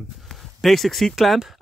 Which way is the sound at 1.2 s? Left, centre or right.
Centre.